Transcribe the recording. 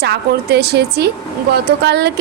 চা করতে এসেছি। গতকালকে।